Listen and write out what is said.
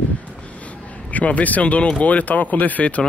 Última vez que você andou no Gol, ele tava com defeito, né?